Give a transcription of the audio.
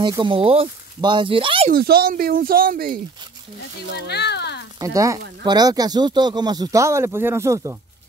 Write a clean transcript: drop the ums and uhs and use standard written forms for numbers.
Así como vos vas a decir, ¡ay, un zombie, un zombie! La ciguanaba. Entonces, por eso que asusto, como asustaba, le pusieron susto.